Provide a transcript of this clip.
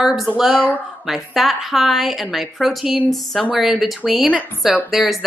Carbs low, my fat high, and my protein somewhere in between. So there's